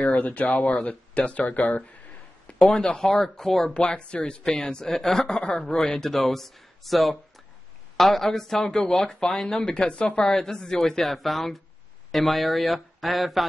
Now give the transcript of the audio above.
Or the Jawa or the Death Star Guard. Only the hardcore Black Series fans are really into those. So I'll just tell them good luck finding them, because so far this is the only thing I found in my area. I haven't found